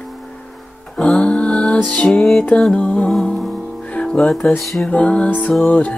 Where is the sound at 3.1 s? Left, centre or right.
Centre; by 6.0 s left.